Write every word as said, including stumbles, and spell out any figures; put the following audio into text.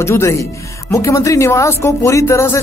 मौजूद रही। मुख्यमंत्री निवास को पूरी तरह से।